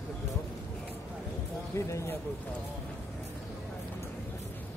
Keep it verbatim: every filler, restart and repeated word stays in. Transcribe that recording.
Bine.